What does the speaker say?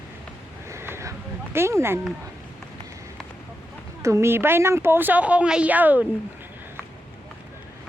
Tingnan mo. Tumibay ng puso ko ngayon.